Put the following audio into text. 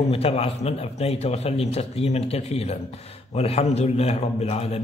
تبعث من أفنيت وسلم تسليما كثيرا، والحمد لله رب العالمين.